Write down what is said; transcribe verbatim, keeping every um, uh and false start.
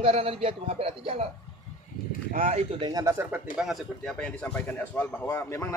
Anggaran biaya berarti jalan. Nah, itu dengan dasar pertimbangan seperti apa yang disampaikan Aswal bahwa memang.